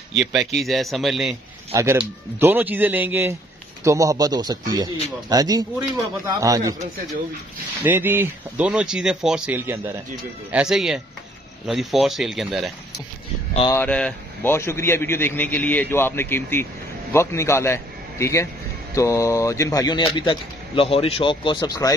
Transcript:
ये पैकेज है, समझ लें। अगर दोनों चीज़ें लेंगे तो मोहब्बत हो सकती है। हाँ जी, पूरी मोहब्बत। हाँ जी, जो भी। नहीं जी, दोनों चीज़ें फॉर सेल के अंदर है। जी बिल्कुल। ऐसे ही है। लो जी, फॉर सेल के अंदर है। और बहुत शुक्रिया वीडियो देखने के लिए, जो आपने कीमती वक्त निकाला है, ठीक है। तो जिन भाइयों ने अभी तक लाहौरी शौक को सब्सक्राइब।